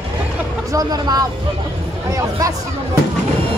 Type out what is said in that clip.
Zo normaal. Allee, als beste zo normaal.